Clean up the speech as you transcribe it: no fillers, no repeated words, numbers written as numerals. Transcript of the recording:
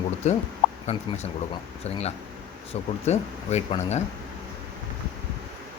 கொடுத்து கன்ஃபர்மேஷன் கொடுக்கணும், சரிங்களா? ஸோ கொடுத்து வெயிட் பண்ணுங்கள்.